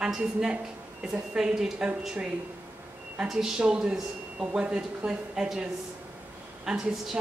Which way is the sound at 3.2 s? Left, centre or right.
Centre.